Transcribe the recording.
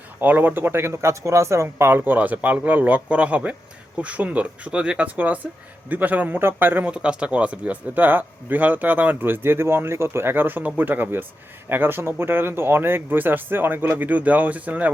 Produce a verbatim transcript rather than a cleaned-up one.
All over দোপাট্টায় কিন্তু কাজ করা আছে এবং পার্ল করা আছে, পার্লগুলো লক করা হবে, খুব সুন্দর সুতো দিয়ে কাজ করা আছে। দুই পাশে আবার মোটা পায়ের মতো কাজটা করা আছে ভিউয়ার্স। এটা দুই হাজার টাকা দামের ড্রেস দিয়ে দেবো অনলি কত, এগারোশো নব্বই টাকা ভিউয়ার্স। এগারোশো নব্বই টাকা কিন্তু অনেক ড্রেস আসছে, অনেকগুলো ভিডিও দেওয়া হয়েছে চ্যানেলে।